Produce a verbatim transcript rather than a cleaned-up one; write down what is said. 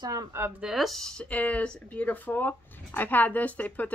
Some of this is beautiful. I've had this. They put